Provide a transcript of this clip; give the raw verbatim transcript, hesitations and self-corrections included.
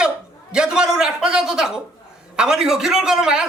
গিয়া তোমার ও রাজপ্রাসাদ থাকো, আমার এই ফকিরের কোনো মায়া।